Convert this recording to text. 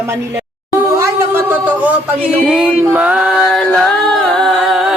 Manila. Buhay na patotoo, Panginoon. In my life.